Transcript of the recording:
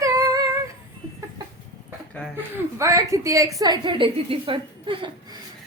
काय? बघा किती एक्सायटेड आहे किती पण.